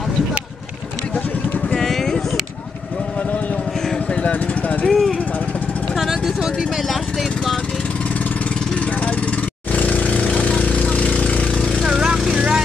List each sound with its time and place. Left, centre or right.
1.8 s vehicle: centre
4.8 s speech: centre
5.9 s vehicle: centre
9.7 s lawn mower: left
10.4 s jackhammer: left
11.5 s a sound: centre
11.8 s vehicle: centre